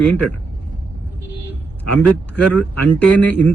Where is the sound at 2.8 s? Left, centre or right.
Centre.